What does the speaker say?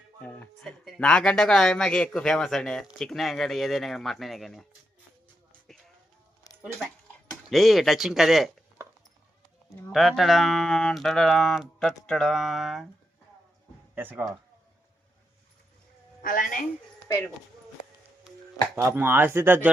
సరే తినేయండి. నాకంటే కూడా అమ్మాయికి ఎక్కువ ఫేమస్ అండి చికెన్ అయినా కానీ ఏదైనా కానీ మటన్ అయినా కానీ. ఉల్లిపాయ. లే టచింగ్ అదే. టటడా టటడా టటడా. వేసుకో. అలానే పెరుగు. పాపం ఆశ్రిత.